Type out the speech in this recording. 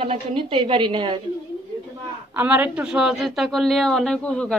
তো নিতেই পারি না। আমার একটু সহযোগিতা করলে অনেক উপকার।